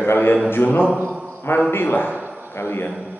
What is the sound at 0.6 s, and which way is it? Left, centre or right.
Mantra, left.